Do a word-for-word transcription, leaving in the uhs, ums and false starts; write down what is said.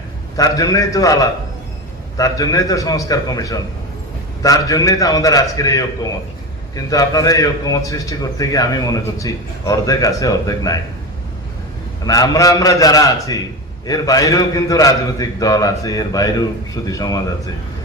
তার জন্যই তো আলাপ, তার জন্যই তো সংস্কার কমিশন, তার জন্যই তো আমাদের আজকের এই ঐক্যমত। কিন্তু আপনারা এই ঐক্যমত সৃষ্টি করতে গিয়ে আমি মনে করছি অর্ধেক আছে, অর্ধেক নাই। মানে আমরা আমরা যারা আছি, এর বাইরেও কিন্তু রাজনৈতিক দল আছে, এর বাইরেও সুধী সমাজ আছে।